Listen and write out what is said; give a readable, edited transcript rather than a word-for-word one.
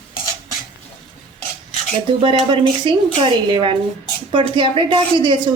બધું બરાબર મિક્સિંગ કરી લેવાનું. ઉપરથી આપણે ઢાંકી દઈશું.